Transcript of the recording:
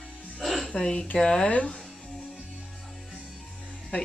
There you go. Hope